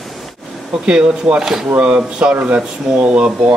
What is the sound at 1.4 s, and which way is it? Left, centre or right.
Speech, centre.